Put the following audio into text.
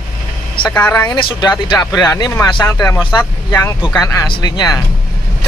Sekarang ini sudah tidak berani memasang termostat yang bukan aslinya.